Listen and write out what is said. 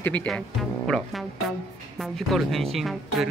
見て見て、ほら、光る変身ベル。